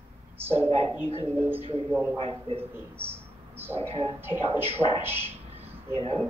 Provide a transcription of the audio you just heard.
so that you can move through your life with ease. So I kind of take out the trash, you know?